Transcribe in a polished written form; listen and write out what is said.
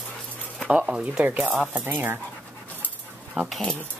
Uh-oh, you better get off of there. Okay.